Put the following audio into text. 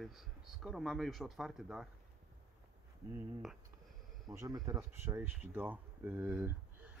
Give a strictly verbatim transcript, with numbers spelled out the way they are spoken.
Skoro mamy już otwarty dach, mm, możemy teraz przejść do y,